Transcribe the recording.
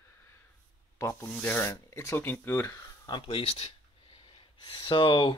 Bubbling there, and it's looking good. I'm pleased. So.